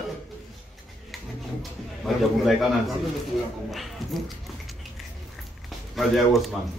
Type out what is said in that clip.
Maggie move like Anansi. Maggie, I was man.